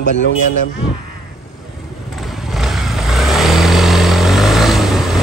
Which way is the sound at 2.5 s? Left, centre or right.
Centre.